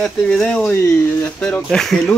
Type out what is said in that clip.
Este video y espero que